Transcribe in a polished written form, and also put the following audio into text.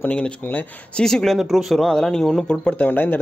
பண்ணீங்கன்னு வச்சுக்கோங்களேன், சிசிக்குள்ளே வந்து ட்ரூப்ஸ் வரும். அதெல்லாம் நீங்கள் ஒன்றும் பொருட்படுத்த வேண்டாம். இந்த